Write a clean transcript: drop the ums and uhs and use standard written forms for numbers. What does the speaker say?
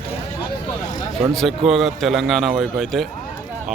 Friends, ఎక్కువగా తెలంగాణ వైపు అయితే.